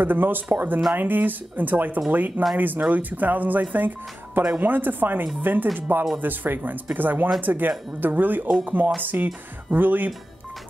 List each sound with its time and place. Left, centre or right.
0.0 s speech: right